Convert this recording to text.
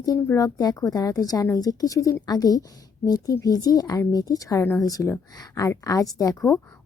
দিন ব্লগ দেখো তারা তো জানোই যে কিছুদিন আগেই মেথি ভিজিয়ে আর মেথি ছড়ানো হয়েছিল। আর আজ দেখো।